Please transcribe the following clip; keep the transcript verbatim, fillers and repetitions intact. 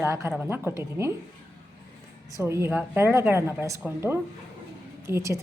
ಆಕಾರವನ್ನು ಕೊಟ್ಟಿದ್ದೀನಿ. ಸೊ ಈಗ ಬೆರಳುಗಳನ್ನು ಬಳಸ್ಕೊಂಡು ಈ ಚಿತ್ರ.